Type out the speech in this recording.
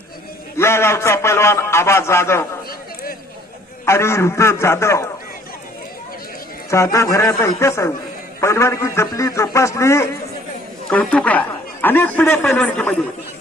या गावचा पैलवान आबा जाधव आणि रुपेश जाधव. जाधव घराण्याचा इतिहास आहे. पैलवानकी जपली, जोपासली, कौतुक आहे. अनेक पिढ्या पैलवानकीमध्ये.